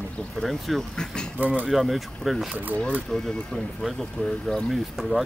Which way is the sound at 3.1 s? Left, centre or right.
Centre.